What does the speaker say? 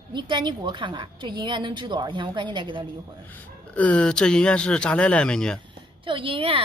你赶紧给我看看，这银元能值多少钱？我赶紧得给他离婚。这银元是咋来的，美女？这银元。